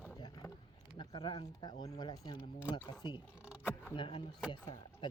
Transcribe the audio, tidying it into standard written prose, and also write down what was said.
Yan. Nakaraang taon, wala siyang namunga kasi na ano siya sa.